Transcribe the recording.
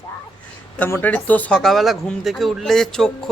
তা মোটামুটি তোর সকালবেলা ঘুম থেকে উঠলে যে চোখ।